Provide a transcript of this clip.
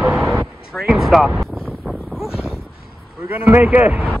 Train stop. We're gonna make it.